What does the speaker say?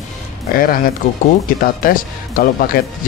Air hangat kuku kita tes. Kalau pakai.